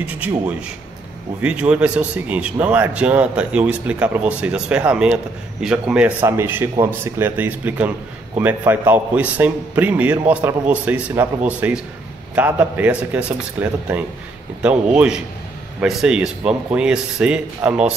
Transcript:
Vídeo de hoje. O vídeo de hoje vai ser o seguinte: não adianta eu explicar para vocês as ferramentas e já começar a mexer com a bicicleta e explicando como é que faz tal coisa, sem primeiro mostrar para vocês, ensinar para vocês cada peça que essa bicicleta tem. Então hoje vai ser isso, vamos conhecer a nossa